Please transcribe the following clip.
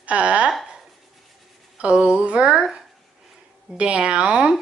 Up, over, down.